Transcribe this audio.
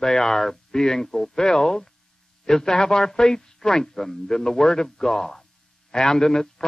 They are being fulfilled, is to have our faith strengthened in the Word of God and in its